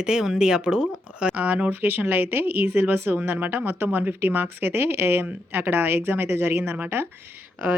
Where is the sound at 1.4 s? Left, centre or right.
Right.